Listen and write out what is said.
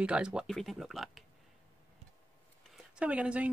You guys what everything looked like. So we're going to zoom.